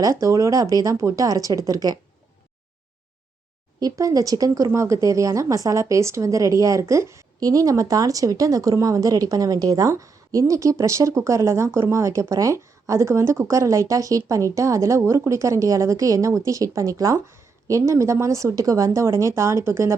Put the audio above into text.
தோலோடு அப்படியே தான் போட்டு அரைச்சி எடுத்திருக்கேன். இப்போ இந்த சிக்கன் குருமாவுக்கு தேவையான மசாலா பேஸ்ட் வந்து ரெடியாக இருக்குது. இனி நம்ம தாளித்து விட்டு அந்த குருமா வந்து ரெடி பண்ண வேண்டியதான். இன்றைக்கி ப்ரெஷர் குக்கரில் தான் குருமா வைக்க போகிறேன். அதுக்கு வந்து குக்கரை லைட்டாக ஹீட் பண்ணிவிட்டு அதில் ஒரு குழிக்கரண்டி அளவுக்கு எண்ணெய் ஊற்றி ஹீட் பண்ணிக்கலாம். எண்ணெய் மிதமான சூட்டுக்கு வந்த உடனே தாளிப்புக்கு இந்த